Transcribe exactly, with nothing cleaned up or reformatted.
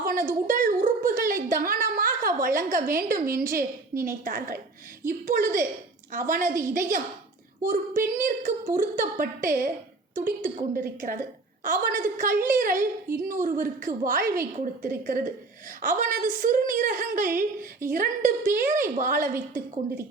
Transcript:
அவனது உடல் உறுப்புகளை தானமாக வழங்க வேண்டும் என்று நினைத்தார்கள். இப்பொழுது அவனது இதயம் ஒரு பெண்ணிற்கு பொருத்தப்பட்டு துடித்து கொண்டிருக்கிறது. அவனது கல்லீரல் இன்னொருவருக்கு வாழ்வை கொடுத்திருக்கிறது. அவனது சிறுநீரகங்கள் இரண்டு பேரை வாழ வைத்துக் கொண்டிருக்கிறது.